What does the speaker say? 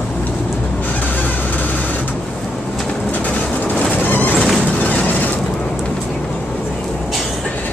(no speech)